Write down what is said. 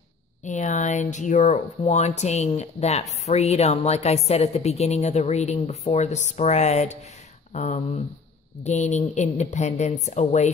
And you're wanting that freedom, like I said at the beginning of the reading before the spread, gaining independence away